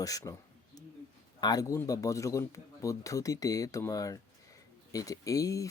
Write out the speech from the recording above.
প্রশ্ন, আর্গুন বা বজ্রগুণ পদ্ধতিতে তোমার এই যে এই